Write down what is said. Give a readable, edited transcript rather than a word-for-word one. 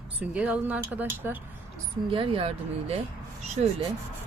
Sünger alın arkadaşlar. Sünger yardımı ile şöyle.